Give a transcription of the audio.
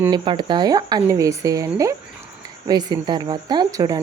ఎన్ని పడతాయో అన్ని వేసేయండి. వేసిన తర్వాత చూడండి.